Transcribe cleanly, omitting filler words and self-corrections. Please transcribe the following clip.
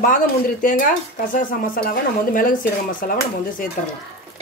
பாதாம் முந்திரி தேங்காய் கசகசா மசாலாவை நம்ம வந்து மிளகு சீரக மசாலாவை நம்ம வந்து சேர்த்துடலாம்.